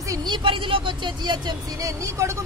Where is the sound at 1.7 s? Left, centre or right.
Right.